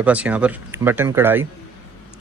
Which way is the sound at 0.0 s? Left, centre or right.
Centre.